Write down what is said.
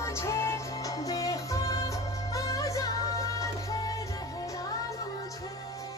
मुझे बेखौफ आजाद है रहना मुझे।